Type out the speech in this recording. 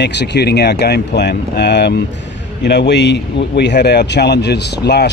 Executing our game plan. We had our challenges last.